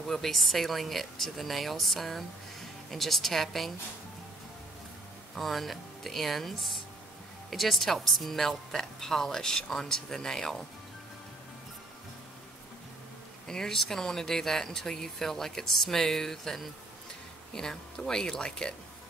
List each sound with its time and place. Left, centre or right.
0.0 s speech: centre
5.3 s speech: centre
13.5 s speech: centre